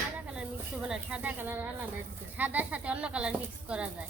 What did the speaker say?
সাদা colour mix হবে না, সাদা কালার আলাদা থাকে, সাদার সাথে অন্য কালার মিক্স করা যায়।